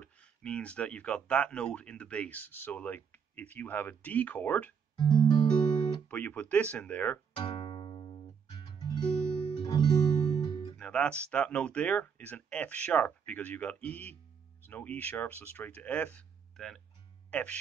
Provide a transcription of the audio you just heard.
Means that you've got that note in the bass. So like if you have a D chord, but you put this in there, now that note there is an F sharp because you've got E, there's no E sharp, so straight to F, then F.